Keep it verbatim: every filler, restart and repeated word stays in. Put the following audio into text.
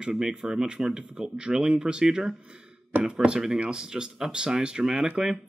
Which would make for a much more difficult drilling procedure. And of course, everything else is just upsized dramatically.